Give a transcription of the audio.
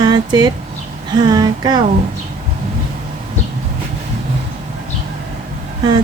57 59 5